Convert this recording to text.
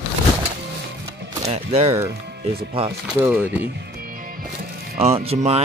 That there is a possibility. Aunt Jemima.